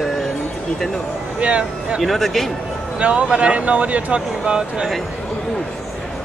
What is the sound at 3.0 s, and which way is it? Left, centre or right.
Speech, right.